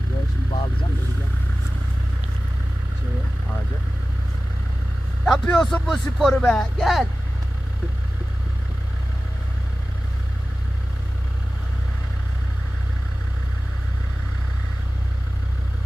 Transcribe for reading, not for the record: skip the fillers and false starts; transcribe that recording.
Gel şimdi bağlayacağım, vereceğim. Şeye, ağaca. Yapıyorsun bu sporu be. Gel.